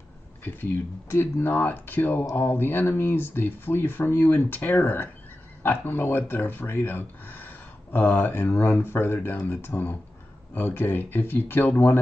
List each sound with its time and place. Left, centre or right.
0.4 s speech: left